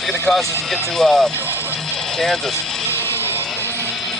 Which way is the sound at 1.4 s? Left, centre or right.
Left.